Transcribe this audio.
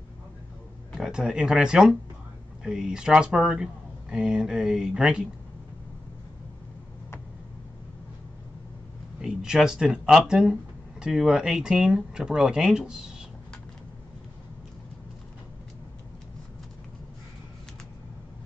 Got Encarnacion, a Strasburg, and a Greinke. A Justin Upton to 18, Triple Relic Angels.